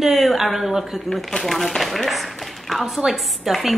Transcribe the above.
I really love cooking with poblano peppers. I also like stuffing